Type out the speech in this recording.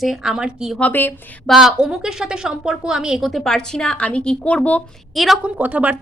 আমার কি হবে, বা অমুকের সাথে সম্পর্ক আমি এগোতে পারছি না, আমি কি করব, এরকম কথাবার্তা।